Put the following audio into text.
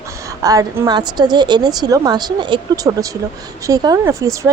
আর মাছটা যে এনেছিল, মাছটা না একটু ছোটো ছিল, সেই কারণে না ফিশ ফ্রাই।